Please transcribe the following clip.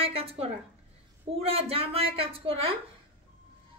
কাজ করা, পুরা জামায় কাজ করা।